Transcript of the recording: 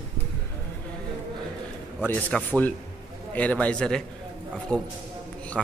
और इसका full air visor है, आपको।